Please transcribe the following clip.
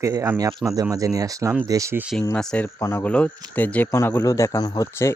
আমি আপনাদের মাঝে নিয়ে আসলাম দেশি শিং মাছের পোনাগুলো। যে পোনাগুলো দেখানো হচ্ছে।